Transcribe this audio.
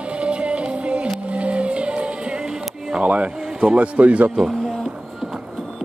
Ale tohle stojí za to.